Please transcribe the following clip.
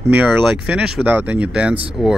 Mirror-like finish without any dents or